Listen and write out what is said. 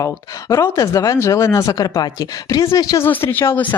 Роути здавен жили на Закарпатті. Прізвище зустрічалося.